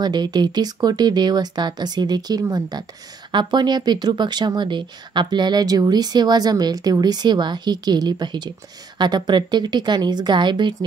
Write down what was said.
मध्ये 33 कोटी देव असतात असे देखील म्हणतात. आपण या पितृपक्षामध्ये आपल्याला जेवढी सेवा जमेल तेवढी सेवा ही केली पाहिजे. आता प्रत्येक ठिकाणीच गाय भेटणे.